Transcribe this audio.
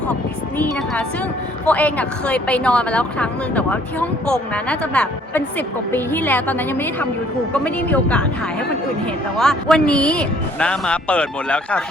ของดิสนีย์นะคะ ซึ่งโฟเองอ่ะเคยไปนอนมาแล้วครั้งหนึ่งแต่ว่าที่ฮ่องกงนะ น่าจะแบบเป็น 10 กว่าปีที่แล้ว ตอนนั้นยังไม่ได้ทำ YouTube ก็ไม่ได้มีโอกาสถ่ายให้คนอื่นเห็น แต่ว่าวันนี้ หน้าม้าเปิดหมดแล้วค่ะ